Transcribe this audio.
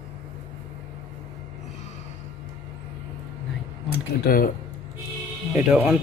এটা।